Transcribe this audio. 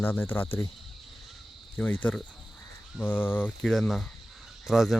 नाहीत रात्री किंवा इतर किड्यांना त्रास देणार.